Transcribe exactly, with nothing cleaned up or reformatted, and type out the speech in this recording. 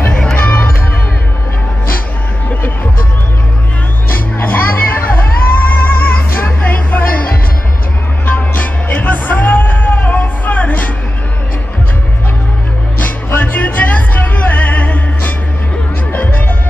And have you ever heard something funny? It was so funny, but you just couldn't laugh.